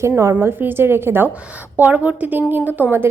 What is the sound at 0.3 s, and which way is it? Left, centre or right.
A woman's voice, right.